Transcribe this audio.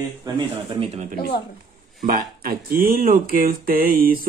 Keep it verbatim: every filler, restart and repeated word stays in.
Permítame, permítame, permítame. Va, aquí lo que usted hizo.